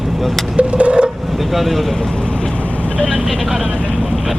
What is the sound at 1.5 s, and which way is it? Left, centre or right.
Speech, centre.